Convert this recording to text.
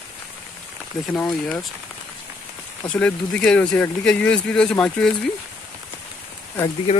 দেখে নাও ইয়ার। আসলে দুদিকে রয়েছে, একদিকে ইউএসবি রয়েছে, মাইক্রো ইউএসবি, একদিকে।